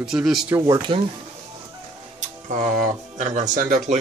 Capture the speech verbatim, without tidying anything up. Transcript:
The T V is still working, uh, and I'm gonna send that link.